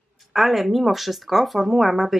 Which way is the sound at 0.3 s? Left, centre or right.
Centre.